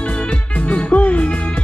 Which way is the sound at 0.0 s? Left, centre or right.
Left.